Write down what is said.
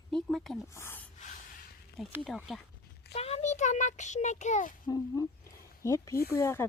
นิกมากันลูกได้สี่ดอกจ้ะ Da wieder Nacktschnecke. อือหือเห็ดผีเบื่อค่ะ。